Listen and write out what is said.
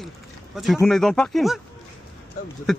Tu veux qu'on aille dans le parking? Ouais.